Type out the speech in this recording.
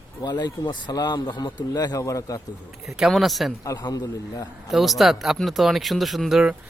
ওয়ালাইকুম আসসালাম রহমতুল্লাহ বারাকাতুহু। কেমন আছেন? আলহামদুলিল্লাহ। তো উস্তাদ, আপনি তো অনেক সুন্দর সুন্দর